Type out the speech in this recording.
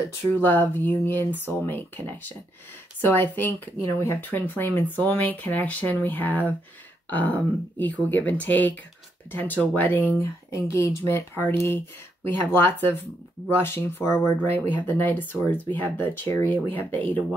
True love, union, soulmate connection. So I think, you know, we have twin flame and soulmate connection. We have equal give and take, potential wedding, engagement party. We have lots of rushing forward, right? We have the Knight of Swords. We have the Chariot. We have the Eight of